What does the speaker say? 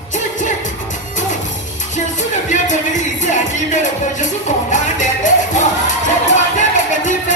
Je suis le bienvenu ici à Guimé, je suis content d'être là. J'ai croisé mes petits.